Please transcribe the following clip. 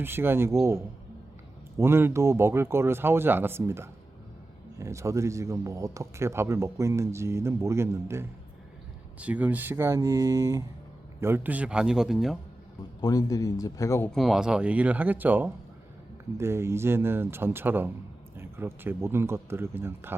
시간이고 오늘도 먹을 거를 사오지 않았습니다. 예, 저들이 지금 뭐 어떻게 밥을 먹고 있는지는 모르겠는데 지금 시간이 12시 반이거든요. 본인들이 이제 배가 고프면 와서 얘기를 하겠죠. 근데 이제는 전처럼 그렇게 모든 것들을 그냥 다